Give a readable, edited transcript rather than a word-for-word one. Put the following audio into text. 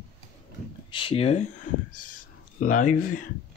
Here, live.